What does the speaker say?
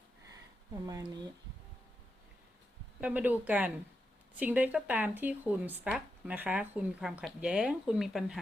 ประมาณนี้ เรามาดูกัน สิ่งใดก็ตามที่คุณ stuck นะคะ คุณมีความขัดแย้ง คุณมีปัญหา